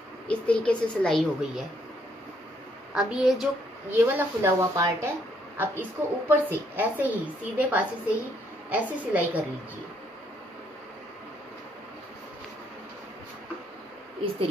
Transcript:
इस तरीके से सिलाई हो गई है। अब ये जो ये वाला खुला हुआ पार्ट है, आप इसको ऊपर से ऐसे ही सीधे पासे से ही ऐसे सिलाई कर लीजिए इस तरीके।